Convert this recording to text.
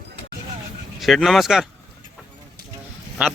शेठ नमस्कार.